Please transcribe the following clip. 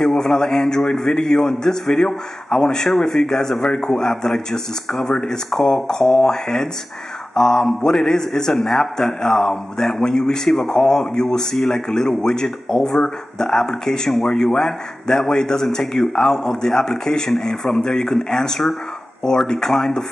Here with another Android video. In this video, I want to share with you guys a very cool app that I just discovered. It's called Callheads. What it is, it's an app that that when you receive a call, you will see like a little widget over the application where you at. That way it doesn't take you out of the application, and from there you can answer or decline the